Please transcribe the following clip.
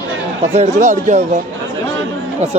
பசை அடிச்சதா அடிக்காததா? பசை.